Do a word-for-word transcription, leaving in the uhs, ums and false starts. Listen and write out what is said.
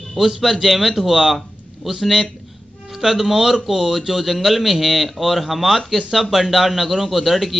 उस पर जयवंत हुआ। उसने तदमोर को जो जंगल में है और हमात के सब भंडार नगरों को दृढ़ किया।